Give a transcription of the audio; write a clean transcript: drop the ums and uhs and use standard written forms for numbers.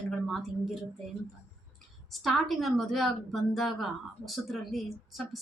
ಜನಗಳ ಮಾತು ಹಿಂಗಿರುತ್ತೆ ಅಂತ. ಸ್ಟಾರ್ಟಿಂಗ್ ನಾನು ಮದುವೆ ಆಗಿ ಬಂದಾಗ ಹೊಸತ್ರಲ್ಲಿ ಸ್ವಲ್ಪ.